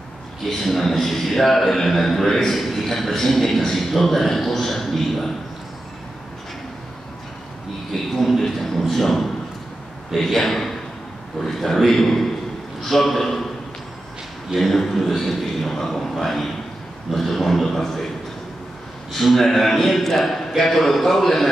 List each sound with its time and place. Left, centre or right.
0.5 s a man's voice: centre
7.9 s a man's voice: centre
14.5 s a man's voice: centre
19.1 s a man's voice: centre